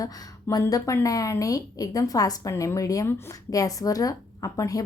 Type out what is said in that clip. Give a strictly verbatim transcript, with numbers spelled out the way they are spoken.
मंद पण नाही आणि एकदम फास्ट पण नाही, मीडियम गॅसवर आपण हे.